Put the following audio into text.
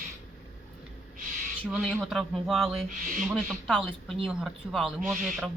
Чи вони його травмували? Ну, вони топтались по ній, гарцювали. Може, і травмували.